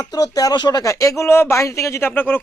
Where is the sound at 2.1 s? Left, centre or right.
Left.